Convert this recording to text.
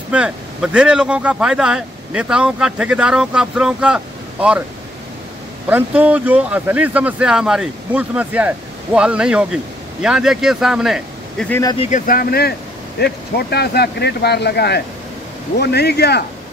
इसमें बधेरे लोगों का फायदा है, नेताओं का, ठेकेदारों का, अफसरों का, और परंतु जो असली समस्या हमारी मूल समस्या है वो हल नहीं होगी। यहाँ देखिए सामने, इसी नदी के सामने एक छोटा सा क्रेट बार लगा है, वो नहीं गया।